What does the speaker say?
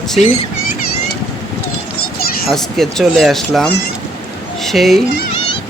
আছি। আজকে চলে আসলাম সেই